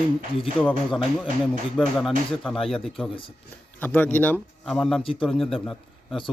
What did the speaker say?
লিখিতভাবেও জানাইমু, এমনি মৌখিকভাবে জানানিছে, থানা ইয়া দেখেও গেছে। আপনার কি নাম? আমার নাম চিত্তরঞ্জন দেবনাথ।